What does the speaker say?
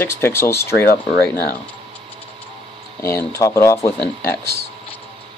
6 pixels straight up right now. And top it off with an X.